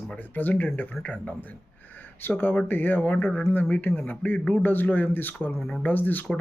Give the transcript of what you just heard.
అనమాట. Present indefinite అంటాం దీన్ని. సో కాబట్టి "I want attend the meeting" అన్నప్పుడు ఈ డూ, డస్లో ఏం తీసుకోవాలి మనం? డస్ తీసుకోవడం.